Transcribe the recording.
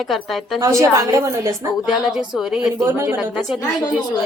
करतायत तर हे मावशी, बांगड्या आहेत बनवल्यास ना? उद्याला जे सोयरे येतील, म्हणजे लग्नाच्या दिवशी जे सोयरे.